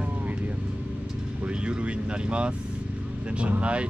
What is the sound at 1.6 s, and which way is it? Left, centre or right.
Speech, right.